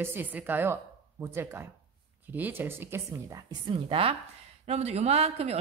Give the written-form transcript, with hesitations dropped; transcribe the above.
수 있을까요? 못 잴까요? 길이 잴 수 있겠습니다. 있습니다. 여러분들 요만큼이.